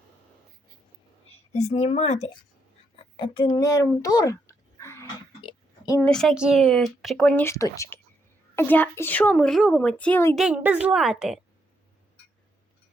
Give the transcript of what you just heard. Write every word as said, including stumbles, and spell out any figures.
Знімати. А ти не румтур і не всякі прикольні штучки. А я що ми робимо цілий день без Злати?